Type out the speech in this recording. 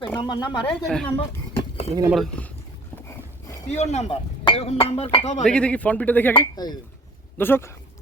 Number, number, এই যে number. দেখি number. Pure number, এরকম নাম্বার কোথাও পাবেন দেখি দেখি, ফ্রন্ট পিঠটা দেখি আগে। এই যে। দর্শক।